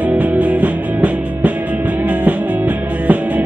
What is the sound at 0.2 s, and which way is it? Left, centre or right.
Music, right.